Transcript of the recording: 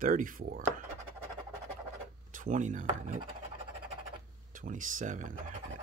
34, 29, nope. 27.